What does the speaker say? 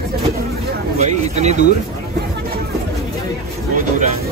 भाई इतनी दूर, बहुत दूर है।